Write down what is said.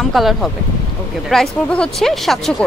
Colour হবে। ওকে, price পড়বে হচ্ছে 700 করে।